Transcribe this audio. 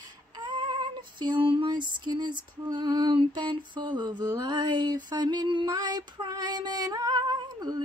And feel my skin is plump and full of life. I'm in my prime and I'm